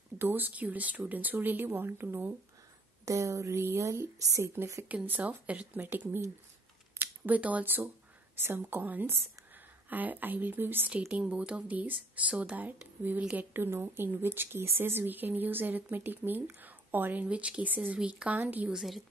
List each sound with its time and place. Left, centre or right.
0.2 s speech: right
3.1 s a woman's voice: right
4.8 s speech: right
10.9 s speech: centre
13.5 s speech: right
18.7 s a woman's voice: centre